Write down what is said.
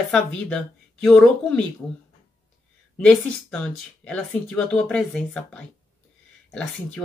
Essa vida que orou comigo. Nesse instante, ela sentiu a tua presença, Pai. Ela sentiu.